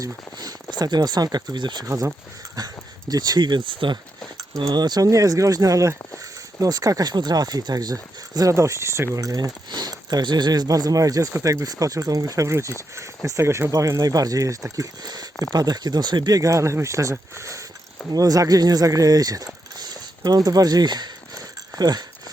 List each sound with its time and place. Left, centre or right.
0.0 s speech: right
2.6 s speech: right
4.5 s speech: right
6.6 s speech: right
8.5 s speech: right
15.5 s speech: right
18.1 s speech: right
19.8 s a sound: right